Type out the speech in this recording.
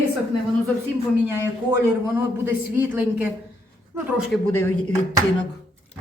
Висохне, воно зовсім поміняє колір, воно буде світленьке, ну трошки буде відтінок.